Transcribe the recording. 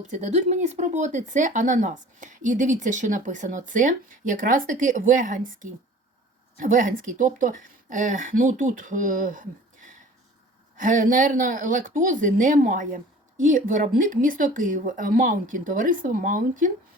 Хлопці дадуть мені спробувати, це ананас. І дивіться, що написано, це якраз таки веганський. Веганський, тобто, ну тут, наверное, лактози немає. І виробник місто Київ, Маунтін, товариство Маунтін.